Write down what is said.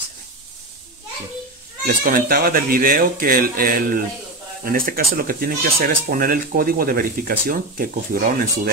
Les comentaba del video que en este caso lo que tienen que hacer es poner el código de verificación que configuraron en su